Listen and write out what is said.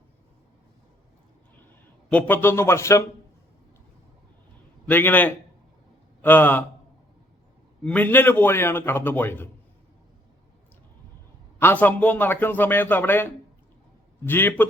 31 വർഷം ഇതിങ്ങനെ മിന്നൽ പോലെയാണ് കടന്നുപോയത്. ആ സംഭവം നടക്കുന്ന സമയത്ത് അവിടെ ജീപ്പ്